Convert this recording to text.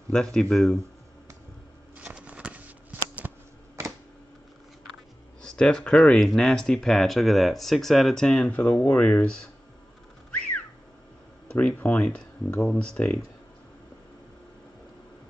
Lefty Boo. Steph Curry, nasty patch. Look at that. 6 out of 10 for the Warriors. 3-point Golden State.